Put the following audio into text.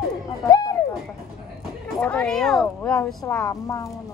Apa? Oreo, ya wis lama ngono.